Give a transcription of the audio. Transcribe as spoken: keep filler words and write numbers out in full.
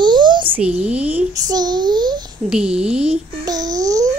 C C D D.